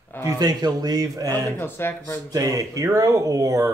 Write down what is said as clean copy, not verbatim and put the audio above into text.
Do you think he'll leave and I think he'll sacrifice stay a himself, hero, or?